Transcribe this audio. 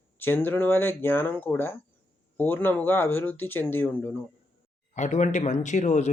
చంద్రుని వలె జ్ఞానం కూడా పూర్ణముగా అభివృద్ధి చెందియుండును. అటువంటి మంచి రోజు.